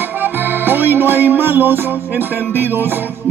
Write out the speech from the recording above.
Hoy no hay malos entendidos.